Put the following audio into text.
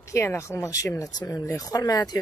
כי אנחנו מרשים לעצמנו לאכול מעט.